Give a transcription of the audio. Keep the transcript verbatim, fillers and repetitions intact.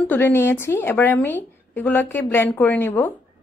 তুলে নিয়েছি। এবার আমি এগুলোকে ব্লেন্ড করে নিব।